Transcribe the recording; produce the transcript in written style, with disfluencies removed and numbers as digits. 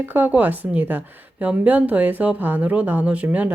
체크하고 왔습니다. 변변 더해서 반으로 나눠주면.